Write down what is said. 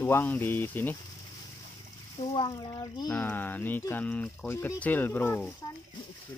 Tuang di sini. Tuang lagi. Nah, ini ikan koi kecil, bro.